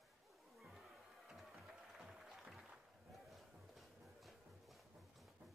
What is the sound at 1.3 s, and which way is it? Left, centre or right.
Music, centre.